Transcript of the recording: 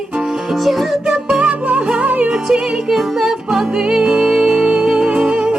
Я тебе благаю, тільки не впади.